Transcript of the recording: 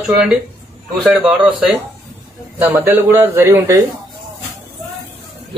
చూడండి, two side border వస్తాయి, దాని మధ్యలో కూడా జరి ఉంటాయి.